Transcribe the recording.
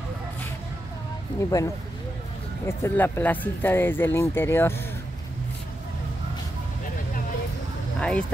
Y bueno, esta es la placita desde el interior. Ahí está.